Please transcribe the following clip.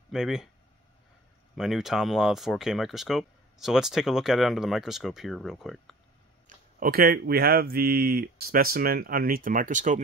Maybe. My new Tomlov 4K microscope. So let's take a look at it under the microscope here real quick. Okay, we have the specimen underneath the microscope.